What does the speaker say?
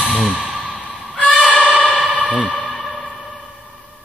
Moin. Moin.